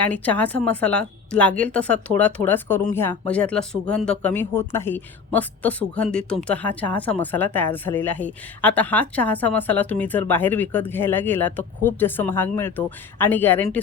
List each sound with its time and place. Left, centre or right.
0.0 s a woman's voice: centre